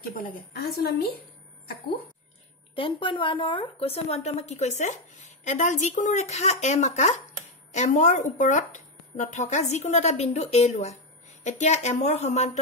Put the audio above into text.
আঁকিব লাগে। আহাচোন আমি আকো। 10.1ৰ কুৱেশ্যন 1টো আমাক কি কৈছে? এডাল যিকোনো ৰেখা এম আঁকা, এমৰ ওপৰত নথকা যিকোনো এটা বিন্দু এ লোৱা। এতিয়া এমৰ সমান্তৰাল।